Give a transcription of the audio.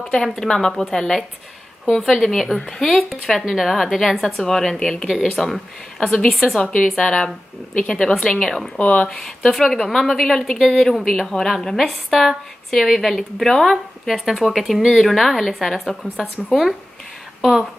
Och då hämtade mamma på hotellet. Hon följde med upp hit för att nu när vi hade rensat så var det en del grejer som, alltså vissa saker är så här, vi kan inte bara slänga dem. Och då frågade vi om mamma ville ha lite grejer och hon ville ha det allra mesta. Så det var ju väldigt bra. Resten får åka till Myrorna eller så här Stockholms Stadsmission. Och